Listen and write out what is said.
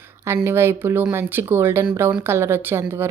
అన్ని వైపులు మంచి golden brown colour వచ్చేంత వరకు.